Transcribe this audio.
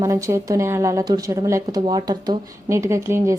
మనం చేత్తోనే అలా అలా తుడిచేయడం, లేకపోతే వాటర్తో నీట్గా క్లీన్.